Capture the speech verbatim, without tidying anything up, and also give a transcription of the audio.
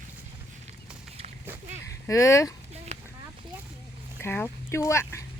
เออ ขาวจั๊วะ